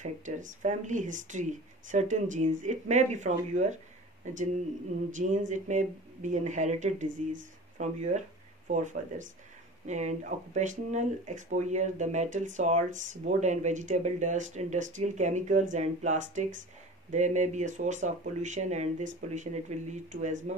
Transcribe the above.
Factors, family history, certain genes, it may be from your genes, it may be inherited disease from your forefathers. And occupational exposure, the metal salts, wood and vegetable dust, industrial chemicals and plastics, they may be a source of pollution, and this pollution, it will lead to asthma.